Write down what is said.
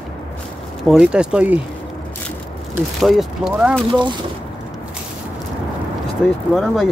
Ahorita estoy explorando. Estoy explorando. Ahí.